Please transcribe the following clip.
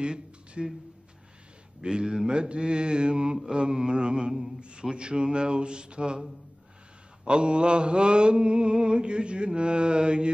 Gitti. Bilmedim ömrümün suçu ne usta. Allah'ın gücüne.